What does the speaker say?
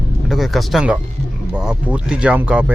అంటే కొంచెం కష్టంగా బాగా పూర్తి జామ్.